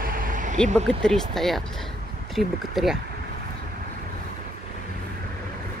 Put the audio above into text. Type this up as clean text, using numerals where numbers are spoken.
И богатыри стоят. Три богатыря.